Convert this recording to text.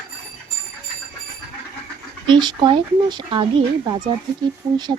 বেশ কয়েক মাস আগে বাজার থেকে পুঁই শাক।